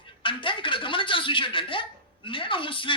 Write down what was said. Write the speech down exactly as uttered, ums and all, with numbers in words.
అంటే ఇక్కడ గమనించాల్సిన విషయం ఏంటంటే, నేను ముస్లిం.